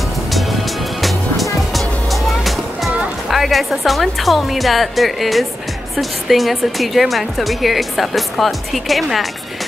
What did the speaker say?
Alright guys, so someone told me that there is such thing as a TJ Maxx over here, except it's called TK Maxx.